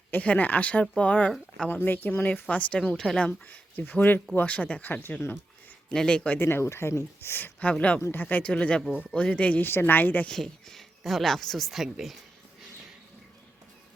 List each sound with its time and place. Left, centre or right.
0.2 s speech: left
1.7 s speech: left
2.9 s speech: centre
3.2 s speech: left
3.8 s speech: left
5.9 s speech: centre
6.4 s speech: left
7.6 s speech: left
9.6 s speech: left
10.2 s speech: centre